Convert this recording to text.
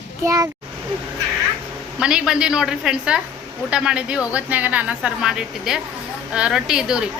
ಮನೆಗೆ ಬಂದೀವಿ ನೋಡ್ರಿ ಫ್ರೆಂಡ್ಸ, ಊಟ ಮಾಡಿದ್ವಿ. ಹೋಗೋತ್ನ್ಯಾಗ ಅನ್ನ ಸಾರು ಮಾಡಿಟ್ಟಿದ್ದೆ, ರೊಟ್ಟಿ ಇದ್ದವು ರೀ.